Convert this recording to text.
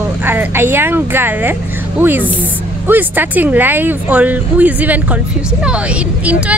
A young girl who is starting life or who is even confused. In